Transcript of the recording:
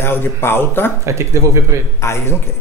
De pauta. Aí tem que devolver pra ele. Aí eles não querem.